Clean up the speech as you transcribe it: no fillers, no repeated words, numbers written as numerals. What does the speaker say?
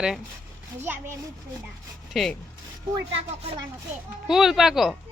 હજી આ બે બીજ પડ્યા. ઠીક. ફૂલ પાકો કરવાનો છે. ફૂલ પાકો.